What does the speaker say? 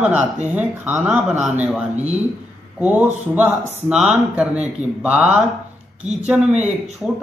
बनाते हैं, खाना बनाने वाली को सुबह स्नान करने के बाद किचन में एक छोटा।